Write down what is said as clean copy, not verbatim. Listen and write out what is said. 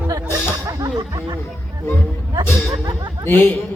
นี่